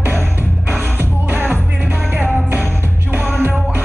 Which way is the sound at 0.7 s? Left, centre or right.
Right.